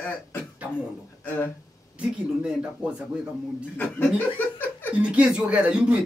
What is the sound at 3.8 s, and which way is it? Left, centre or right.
Speech, left.